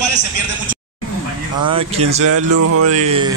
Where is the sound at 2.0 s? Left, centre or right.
Centre.